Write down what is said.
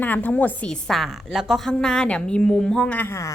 น้ำทั้งหมด4สระแล้วก็ข้างหน้าเนี่ยมีมุมห้องอาหาร